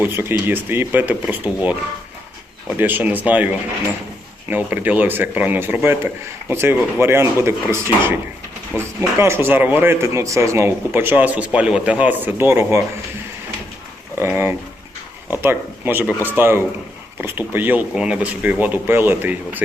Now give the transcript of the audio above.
Сухий їсти і пити просту воду. От я ще не знаю, не оприділився, як правильно зробити. Ну, цей варіант буде простіший. Бо, ну, кашу зараз варити, ну, це знову купа часу, спалювати газ, це дорого. А так, може би поставив просту поїлку, вони би собі воду пили, та й оцей.